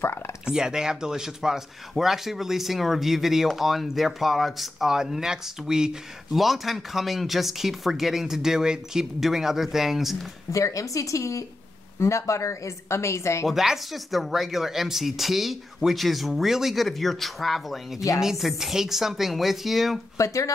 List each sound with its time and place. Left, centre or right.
0.5 s speech: centre
10.5 s a woman's voice: left
13.5 s speech: centre
20.2 s speech: left